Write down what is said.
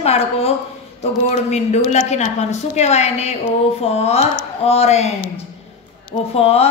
બાળકો, તો ગોળ મીંડું લખી નાખવાનું. શું કહેવાય એને? O for orange, O for.